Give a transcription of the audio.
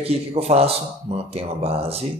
Aqui, o que que eu faço? Mantenho a base.